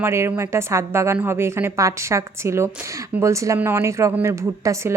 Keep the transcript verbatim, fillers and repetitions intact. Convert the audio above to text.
আমার এরকম একটা ছাদ বাগান হবে। এখানে পাট শাক ছিল, বলছিলাম না অনেক রকমের ভুট্টা ছিল।